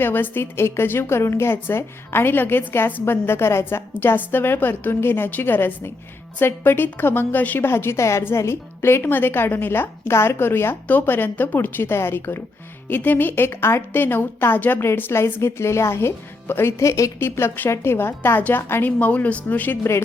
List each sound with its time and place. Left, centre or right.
0.0 s a woman's voice: left